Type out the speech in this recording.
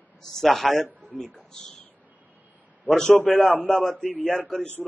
સહાયક ભૂમિકા છે. વર્ષો પહેલા અમદાવાદથી વિહાર કરી સુરત.